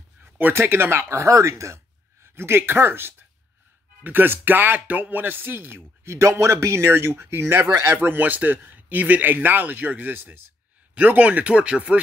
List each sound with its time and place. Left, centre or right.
0.2 s a man's voice: right; by 12.0 s centre